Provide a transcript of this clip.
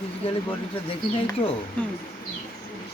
Physically বডিটা দেখি নাই তো।